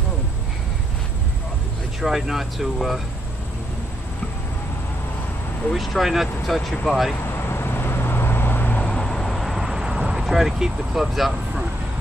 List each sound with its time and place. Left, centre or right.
2.0 s speech: centre
5.7 s speech: centre
7.3 s vehicle: left
8.8 s vehicle: centre